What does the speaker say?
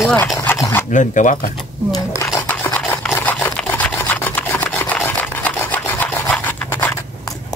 Lên cả bắp à? Ừ.